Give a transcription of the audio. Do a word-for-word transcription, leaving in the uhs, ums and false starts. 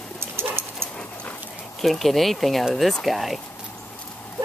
Can't get anything out of this guy.